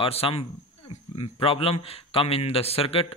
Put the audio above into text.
or some problem come in the circuit.